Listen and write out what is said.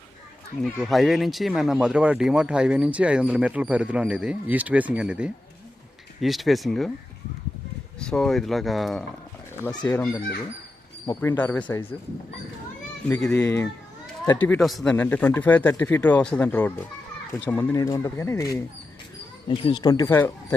మీకు హైవే నుంచి, మన మధురవాడ డిమార్ట్ హైవే నుంచి 500 మీటర్ల పరిధిలో అండి ఇది. ఈస్ట్ ఫేసింగ్ అండి ఇది, east facing. So ఇదిలాగా ఇలా సేల్ ఉందండి. ఇది 30 ఇంటూ 60 సైజు. మీకు ఇది 30 ఫీట్ వస్తుందండి, అంటే 25-30 ఫీట్ వస్తుందండి రోడ్డు. కొంచెం ముందు నీది ఉంటుంది కానీ ఇది ఇంచుమించు 25.